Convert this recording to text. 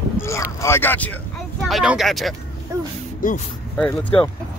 Yeah. Oh, I got you. I don't got you. Oof. Oof. All right, let's go.